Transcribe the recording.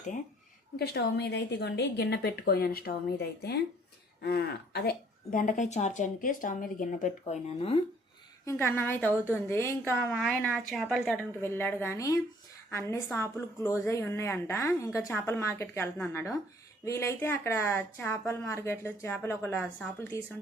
అయితే ఇంకా స్టవ్ మీద అయితే ఇగోండి గిన్నె పెట్టుకోయాను. స్టవ్ మీద అయితే అదే బెండకాయ చారు చేయడానికి స్టవ్ మీద గిన్నె పెట్టుకోయినాను. ఇంకా అన్నం అయితే అవుతుంది. ఇంకా మా ఆయన చేపలు తేయడానికి వెళ్ళాడు, కానీ అన్ని షాపులు క్లోజ్ అయ్యి ఉన్నాయంట. ఇంకా చేపల మార్కెట్కి వెళ్తున్నా అన్నాడు. వీలైతే అక్కడ చేపల మార్కెట్లో చేపలు ఒకళ్ళ షాపులు తీసుంటే.